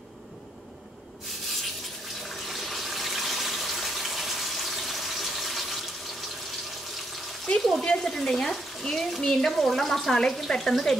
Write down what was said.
തീ കൂട്ടി വെച്ചിട്ടുണ്ടെങ്കിൽ ഈ മീനിന്റെ മുകളിലെ മസാലയ്ക്കും പെട്ടെന്ന് കരിഞ്ഞു.